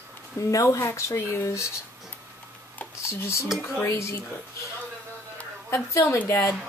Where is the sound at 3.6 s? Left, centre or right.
Left.